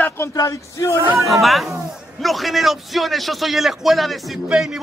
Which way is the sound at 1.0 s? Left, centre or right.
Right.